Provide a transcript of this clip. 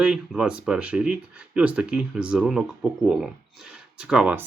21 рік, і ось такий візерунок по колу. Цікава.